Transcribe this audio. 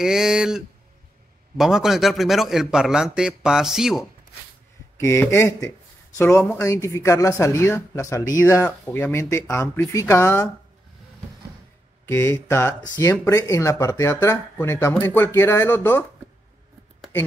Vamos a conectar primero el parlante pasivo, que es este. Solo vamos a identificar la salida obviamente amplificada, que está siempre en la parte de atrás. Conectamos en cualquiera de los dos. En